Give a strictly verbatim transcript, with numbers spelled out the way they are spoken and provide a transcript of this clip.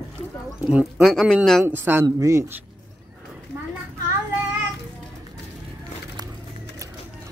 Kain kami ng sandwich. Mana Alex!